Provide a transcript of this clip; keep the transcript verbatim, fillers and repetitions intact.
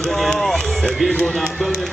Biegu na pełnym.